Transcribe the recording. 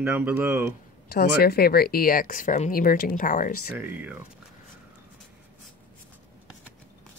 Down below. Tell us your favorite EX from Emerging Powers. There you go.